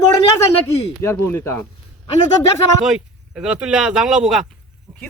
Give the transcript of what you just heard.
বড় নিয়ে আসেন নাকি? ইয়ার বউ নিতাম। আমি তো ব্যবসা কই এগুলো তুললা জাংলা বোকা। কি?